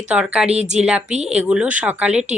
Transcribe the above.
তরকারি, জিলাপি এগুলো সকালে।